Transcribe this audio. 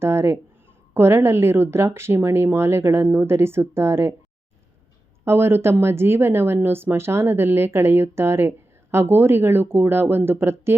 ಕೊರಳಲ್ಲಿ ರುದ್ರಾಕ್ಷಿ ಮಣಿ ಮಾಲೆಗಳನ್ನು ಧರಿಸುತ್ತಾರೆ. ಅವರು ತಮ್ಮ ಜೀವನವನ್ನು ಸ್ಮಶಾನದಲ್ಲೇ ಕಳೆಯುತ್ತಾರೆ. ಅಘೋರಿಗಳು ಕೂಡ ಒಂದು ಪ್ರತ್ಯೇಕ.